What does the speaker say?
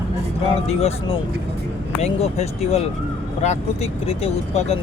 3 દિવસનું mango festival પ્રાકૃતિક રીતે ઉત્પાદન.